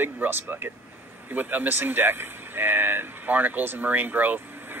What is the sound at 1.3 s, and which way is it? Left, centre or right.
Speech, right.